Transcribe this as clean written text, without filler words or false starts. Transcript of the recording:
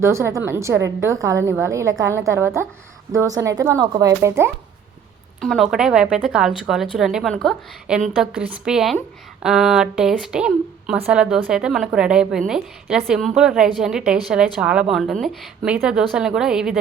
దోశను అయితే మంచిగా రెడ్గా కాలనివ్వాలి. ఇలా కాలిన తర్వాత దోశనైతే మనం ఒకవైపు అయితే మనం ఒకటే వైపు అయితే కాల్చుకోవాలి. చూడండి, మనకు ఎంత crispy and tasty masala dosa అయితే మనకు రెడీ అయిపోయింది. ఇలా సింపుల్ ట్రై చేయండి, టేస్ట్ అనేది చాలా బాగుంటుంది. మిగతా దోశల్ని కూడా ఈ విధంగా.